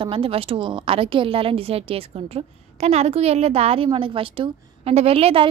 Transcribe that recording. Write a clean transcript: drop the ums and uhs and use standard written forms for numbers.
కొంతమంది ఫస్ట్ అరకు వెళ్ళాలని డిసైడ్ చేసుకుంటారు. కానీ అరకు వెళ్ళే దారి మనకి ఫస్ట్ అంటే వెళ్ళే దారి.